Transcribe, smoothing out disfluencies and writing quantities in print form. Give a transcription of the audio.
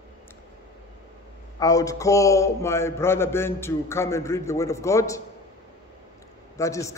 I would call my brother Ben to come and read the Word of God. That is.